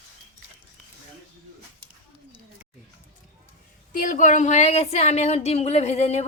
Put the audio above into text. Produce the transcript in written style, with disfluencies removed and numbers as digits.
তেল গরম হয়ে গেছে, আমি এখন ডিমগুলো ভেজে নেব।